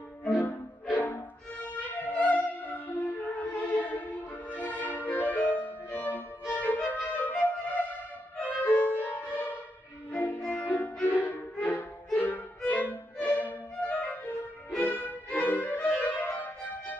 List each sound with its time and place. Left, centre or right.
0.9 s music: left
6.5 s flute: left
8.6 s music: left
12.2 s violin: left
14.8 s music: left